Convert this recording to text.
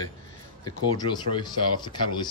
the core drill through, so I'll have to cut all this.